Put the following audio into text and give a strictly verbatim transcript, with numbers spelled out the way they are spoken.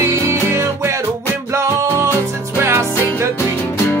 Where the wind blows, it's where I seem to be.